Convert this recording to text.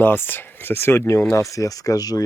Це сьогодні у нас, я скажу.